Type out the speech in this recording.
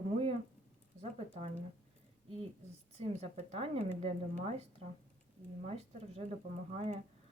Формує запитання. І з цим запитанням йде до майстра, і майстер вже допомагає.